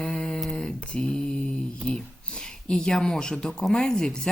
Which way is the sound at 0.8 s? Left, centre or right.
Centre.